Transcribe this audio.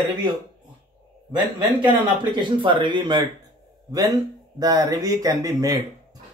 Review. When can an application for review made? When the review can be made?